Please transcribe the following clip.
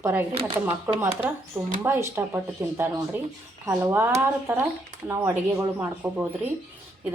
ಸೂಪರಾಗಿ. ಮತ್ತು ಮಕ್ಕಳು ಮಾತ್ರ ತುಂಬ ಇಷ್ಟಪಟ್ಟು ತಿಂತಾರೆ ನೋಡಿರಿ. ಹಲವಾರು ಥರ ನಾವು ಅಡುಗೆಗಳು ಮಾಡ್ಕೋಬೋದು ರೀ.